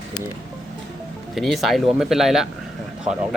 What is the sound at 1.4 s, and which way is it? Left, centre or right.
Speech, centre.